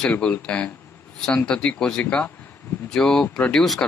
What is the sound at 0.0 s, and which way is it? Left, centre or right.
Speech, centre.